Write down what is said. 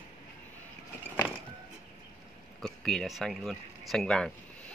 Cực kỳ là xanh luôn, xanh vàng.